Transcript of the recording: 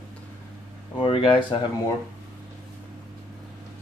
Don't worry guys, I have more.